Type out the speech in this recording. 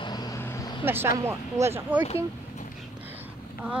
My sound wasn't working.